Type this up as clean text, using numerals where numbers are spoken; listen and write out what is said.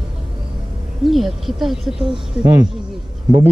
Нет, китайцы толстые тоже есть.